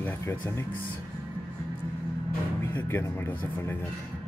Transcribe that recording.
Vielleicht wird's ja nix. Ich möcht gerne mal, dass er verlängert.